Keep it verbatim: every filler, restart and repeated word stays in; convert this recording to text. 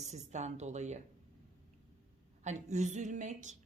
Sizden dolayı. Hani üzülmek.